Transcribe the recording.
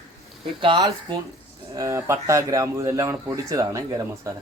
ഒരു 1/4 സ്പൂൺ പട്ട, ഗ്രാമ്പു ഇതെല്ലാം കൂടെ പൊടിച്ചതാണ് ഗരം മസാല.